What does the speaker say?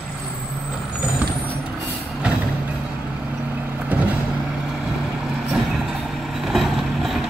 (no speech)